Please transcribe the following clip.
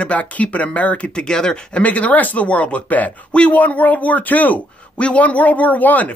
About keeping America together and making the rest of the world look bad. We won World War II. We won World War I.